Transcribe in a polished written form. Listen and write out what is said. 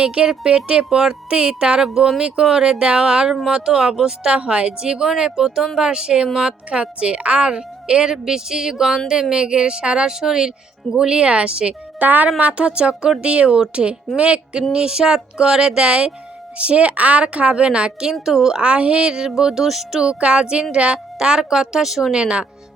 মেঘের পেটে পড়তেই তার বমি করে দেওয়ার মতো অবস্থা হয়। জীবনে প্রথমবার সে মদ খাচ্ছে, আর এর বিশেষ গন্ধে মেঘের সারা শরীর গুলিয়ে আসে। তার মাথা চক্কর দিয়ে ওঠে। মেঘ নিষেধ করে দেয় সে আর খাবে না, কিন্তু আহির দুষ্টু কাজিনরা তার কথা শোনে না।